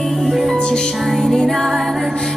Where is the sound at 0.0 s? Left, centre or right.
Centre.